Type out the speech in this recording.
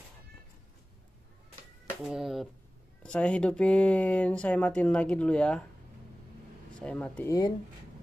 Saya hidupin, saya matiin lagi dulu ya. Saya matiin.